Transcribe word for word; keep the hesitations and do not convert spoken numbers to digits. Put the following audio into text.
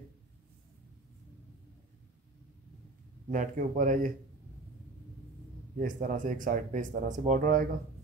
Net के ऊपर है ये। ये इस तरह से एक साइड पे इस तरह से बॉर्डर आएगा।